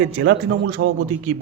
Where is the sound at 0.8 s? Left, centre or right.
Right.